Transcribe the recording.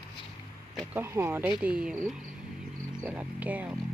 แต่ก็ห่อได้ดีอยู่นะ สลัดแก้ว